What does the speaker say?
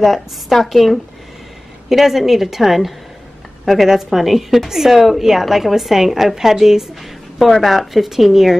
That stocking, he doesn't need a ton. Okay, that's plenty. So yeah, like I was saying, I've had these for about 15 years.